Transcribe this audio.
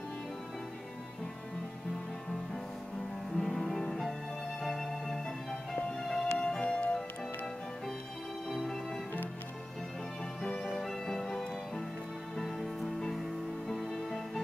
(no speech)